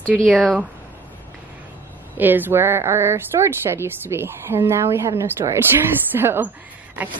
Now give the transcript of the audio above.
Studio is where our storage shed used to be, and now we have no storage. So actually.